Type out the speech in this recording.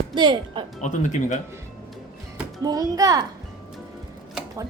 네. 아, 어떤 느낌인가요? 뭔가.